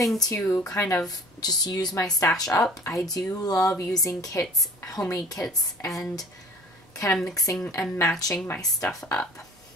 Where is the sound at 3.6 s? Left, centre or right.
Left.